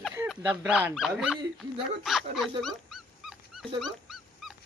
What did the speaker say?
The brand. দেখি, দেখো, এই দেখো, এই দেখো।